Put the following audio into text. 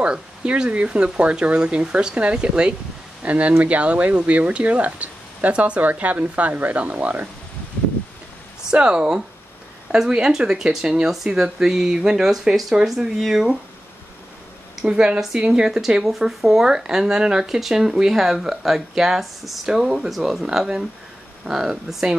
Here's a view from the porch overlooking First Connecticut Lake, and then Magalloway will be over to your left. That's also our cabin 5 right on the water. So, as we enter the kitchen, you'll see that the windows face towards the view. We've got enough seating here at the table for 4, and then in our kitchen we have a gas stove as well as an oven, the same